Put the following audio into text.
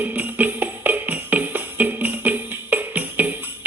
(no speech)